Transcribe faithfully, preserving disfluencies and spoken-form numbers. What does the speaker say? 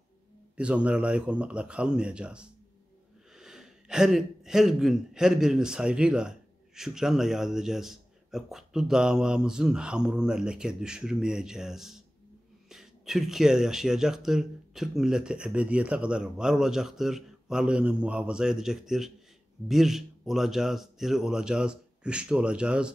Biz onlara layık olmakla kalmayacağız. Her, her gün her birini saygıyla, şükranla yad edeceğiz ve kutlu davamızın hamuruna leke düşürmeyeceğiz. Türkiye yaşayacaktır. Türk milleti ebediyete kadar var olacaktır. Varlığını muhafaza edecektir. Bir olacağız, diri olacağız, güçlü olacağız.